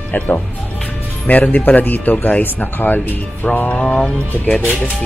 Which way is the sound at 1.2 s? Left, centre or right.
Left.